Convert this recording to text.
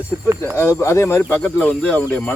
சிற்பத்தை அதே மாதிரி பக்கத்தில் வந்து அவனுடைய.